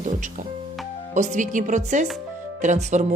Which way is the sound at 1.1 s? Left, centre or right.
Right.